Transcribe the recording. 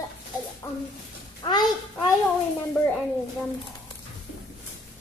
I don't remember any of them.